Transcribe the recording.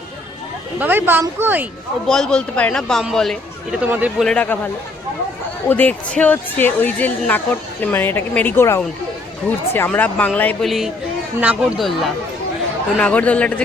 বাবাই বাম কই? ও বল বলতে পারে না, বাম বলে। এটা তোমাদের বলে রাখা ভালো। ও দেখছে হচ্ছে ওই যে নাকট, মানে এটাকে মেরিগো রাউন্ড ঘুরছে, আমরা বাংলায় বলি নাগরদোল্লা। তো নাগরদোল্লাটা যে